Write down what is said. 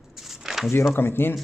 ودي رقم 2.